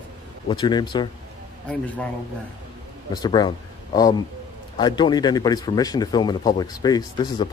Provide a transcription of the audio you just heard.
What's your name, sir? My name is Ronald Brown. Mr. Brown, I don't need anybody's permission to film in a public space. This is a